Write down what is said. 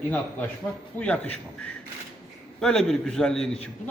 İnatlaşmak bu yakışmamış. Böyle bir güzelliğin için bunu.